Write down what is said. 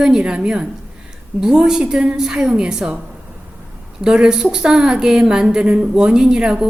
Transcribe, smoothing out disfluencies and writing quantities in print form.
표현이라면 무엇이든 사용해서 너를 속상하게 만드는 원인이라고.